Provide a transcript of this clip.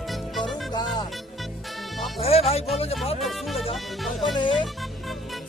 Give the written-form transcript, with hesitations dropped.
करूंगा। ए भाई बोलो जब बात तो सुन लगा अपने।